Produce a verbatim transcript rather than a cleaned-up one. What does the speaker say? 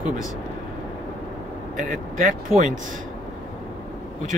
Kobus. And at that point, which